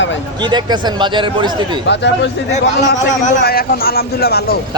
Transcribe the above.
কি দেখতেছেন বাজারের পরিস্থিতি? বাজার পরিস্থিতি গরম আছে, কিন্তু ভাই এখন আলহামদুলিল্লাহ ভালো।